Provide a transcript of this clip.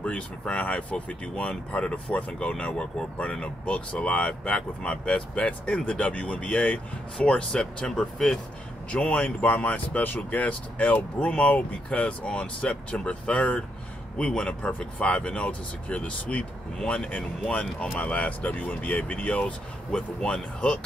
Breeze from Fahrenheit 451, part of the Fourth and Go Network. We're burning the books alive. Back with my best bets in the WNBA for September 5th, joined by my special guest, El Brumo, because on September 3rd, we went a perfect 5-0 to secure the sweep, 1-1 on my last WNBA videos with one hook.